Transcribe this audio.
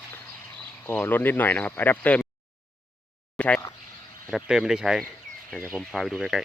ก็ลดนิดหน่อยนะครับอะแดปเตอร์ ไม่ใช้ อะแดปเตอร์ไม่ได้ใช้เดี๋ยวผมพาไปดูใกล้ๆ